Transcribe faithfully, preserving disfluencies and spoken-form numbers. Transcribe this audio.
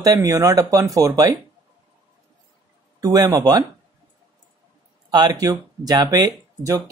होता है mu naught upon four pi two m upon r cube, जहां पे जो।